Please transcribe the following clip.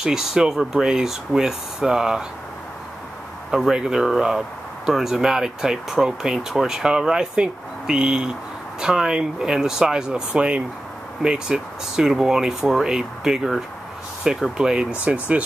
Silver braze with a regular Bernzomatic type propane torch. However, I think the time and the size of the flame makes it suitable only for a bigger, thicker blade. And since this